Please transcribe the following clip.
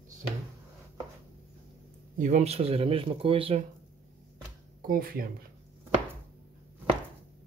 Sim. E vamos fazer a mesma coisa com o fiambre.